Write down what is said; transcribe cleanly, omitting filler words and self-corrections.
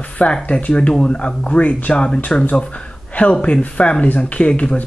Fact that you're doing a great job in terms of helping families and caregivers.